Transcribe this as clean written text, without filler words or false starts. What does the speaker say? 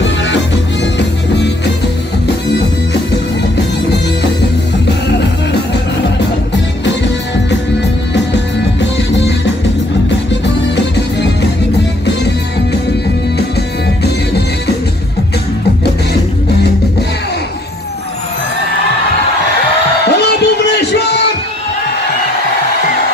Hello, Bhubaneswar!